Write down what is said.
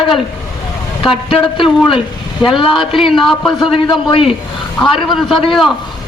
கட்டடத்தில் ஊழல், எல்லாத்துலேயும் 40% போய் 60%.